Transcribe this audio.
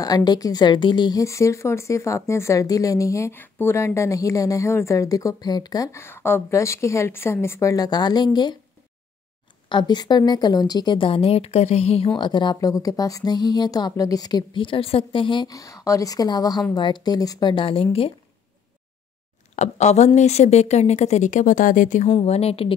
अंडे की जर्दी ली है। सिर्फ़ और सिर्फ आपने जर्दी लेनी है, पूरा अंडा नहीं लेना है। और जर्दी को फेंट कर और ब्रश की हेल्प से हम इस पर लगा लेंगे। अब इस पर मैं कलौंजी के दाने ऐड कर रही हूँ। अगर आप लोगों के पास नहीं है तो आप लोग स्किप भी कर सकते हैं। और इसके अलावा हम वाइट तेल इस पर डालेंगे। अब ओवन में इसे बेक करने का तरीका बता देती हूँ। 180।